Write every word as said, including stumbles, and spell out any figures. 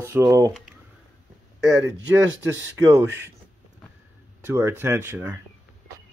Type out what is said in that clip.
Also added just a skosh to our tensioner.